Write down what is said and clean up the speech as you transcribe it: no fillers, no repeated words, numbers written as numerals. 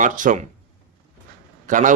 மாற்றம். கணவன்.